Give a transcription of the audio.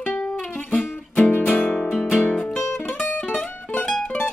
(no speech)